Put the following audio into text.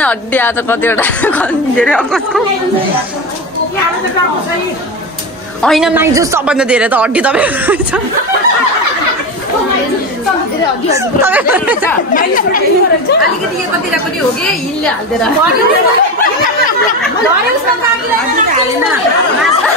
हड्डी आज कतिवटा धेरै कसको होइन माइजू, सबभन्दा धेरै त हड्डी तपाईँ। अलिकति यतातिर पनि हो कि यिनले हाल्दैन।